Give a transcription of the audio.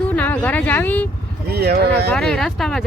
ને હવે ઘરે જ આવી અને ઘરે રસ્તામાં.